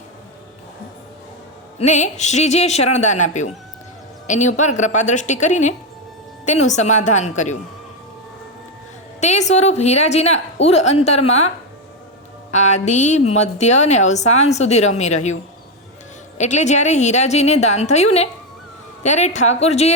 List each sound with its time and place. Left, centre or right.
1.8 s a woman's voice: left
9.5 s a woman's voice: left
12.5 s a woman's voice: left
16.4 s a woman's voice: left